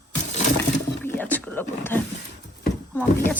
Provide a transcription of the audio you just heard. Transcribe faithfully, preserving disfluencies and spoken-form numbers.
পেঁয়াজগুলো কোথায়? আমার পেঁয়াজ।